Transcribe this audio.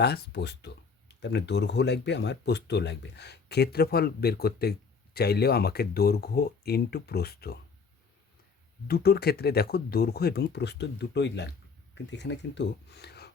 Plus প্রস্থ। তার মানে দৈর্ঘ্য লাগবে আমার, প্রস্থ লাগবে। ক্ষেত্রফল বের করতে চাইলেও আমাকে দৈর্ঘ্য ইন্টু প্রস্থ, দুটোর ক্ষেত্রে দেখো দৈর্ঘ্য এবং প্রস্থ দুটোই লাগবে, কিন্তু এখানে কিন্তু।